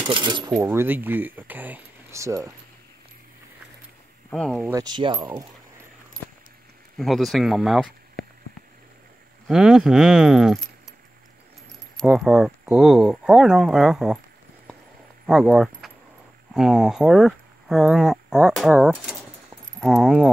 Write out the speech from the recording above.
Up this pour really good, okay? So, I'm gonna let y'all hold this thing in my mouth. Mm-hmm. Oh, good. Oh, no. Oh, God. Oh,